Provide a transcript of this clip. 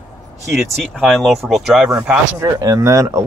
Heated seat, high and low for both driver and passenger, and then a